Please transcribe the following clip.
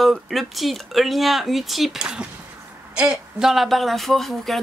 Le petit lien Utip est dans la barre d'infos. Vous regardez.